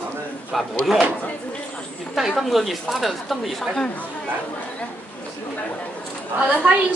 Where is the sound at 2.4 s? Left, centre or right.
Centre.